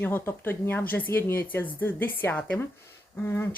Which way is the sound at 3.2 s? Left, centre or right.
Left.